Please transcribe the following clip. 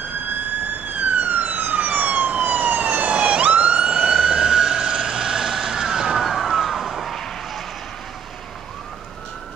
(no speech)